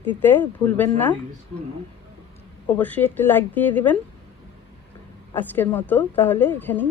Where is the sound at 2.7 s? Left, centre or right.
Centre.